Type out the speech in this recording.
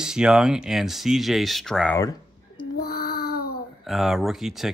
Young and CJ Stroud. Wow. Rookie to